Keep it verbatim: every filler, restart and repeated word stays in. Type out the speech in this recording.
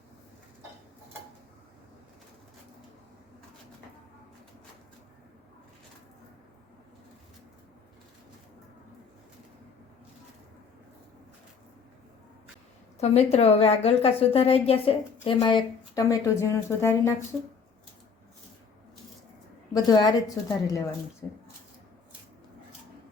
તો મિત્રો, હવે આ ગલકા સુધારાઈ ગયા છે, તેમાં એક ટમેટું ઝીણું સુધારી નાખશું. બધું આ રીતે સુધારી લેવાનું છે.